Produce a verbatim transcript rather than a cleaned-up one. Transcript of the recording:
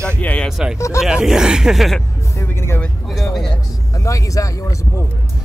Uh, yeah, yeah, sorry. Yeah, yeah. Who are we going to go with? We go over here. A nineties act you want to support?